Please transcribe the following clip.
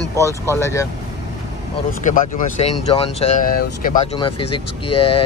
Paul's college है और उसके बाजू में सेंट जॉन्स है, उसके बाजू में फिजिक्स की है।